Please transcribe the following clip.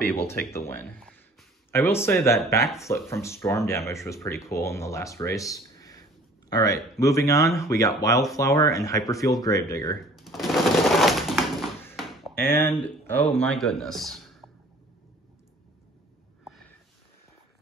Will take the win. I will say that backflip from Storm Damage was pretty cool in the last race. All right, moving on, we got Wildflower and Hyperfield Gravedigger. And, oh my goodness.